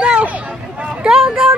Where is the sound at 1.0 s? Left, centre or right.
Centre.